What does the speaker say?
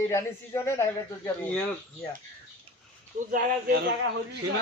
এই রানি সিজনে না হলে তো। তো জায়গা যে জায়গা হইলি।